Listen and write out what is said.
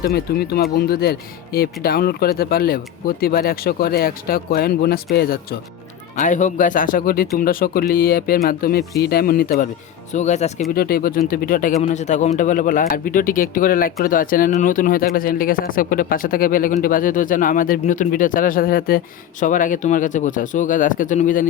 তুমি তোমার বন্ধুদের এই অ্যাপটি ডাউনলোড করতে পারলে প্রতিবার 100 করে extra coin bonus পেয়ে যাচ্ছ। I hope guys, আশা করি তোমরা সকলে এই অ্যাপের মাধ্যমে ফ্রি ডায়মন্ড নিতে পারবে। সো গাইস, আজকে ভিডিওটা এই পর্যন্ত। ভিডিওটা কেমন হয়েছে তা কমেন্টে বলে বলা, আর ভিডিওটিকে একটু করে লাইক করে দাও। আর চ্যানেলে নতুন হয়ে থাকলে চ্যানেলটিকে সাবস্ক্রাইব করে পাশে থাকা বেল আইকনটি বাজিয়ে দেবো, যেন আমাদের নতুন ভিডিও ছাড়ার সাথে সাথে সবার আগে তোমার কাছে পৌঁছায়। সো গাইস, আজকের জন্য বিদায়।